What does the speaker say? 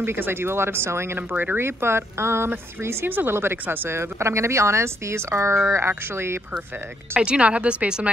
Because I do a lot of sewing and embroidery, but 3 seems a little bit excessive. But I'm gonna be honest, these are actually perfect. I do not have the space in my